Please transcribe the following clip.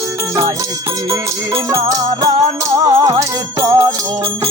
নাই কি নারা নাই তরণী।